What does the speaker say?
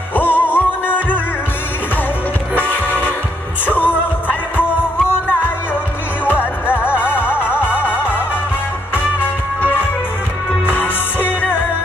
오늘을 위해 추억 밟고 나 여기 왔다. 다시는.